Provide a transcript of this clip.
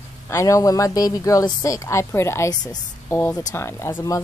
I know when my baby girl is sick, I pray to Isis all the time. As a mother.